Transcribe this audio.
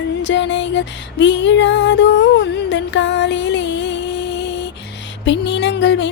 வஞ்சனைகள் வீழாதோ உந்தன் காலிலே. பெண்ணினங்கள்.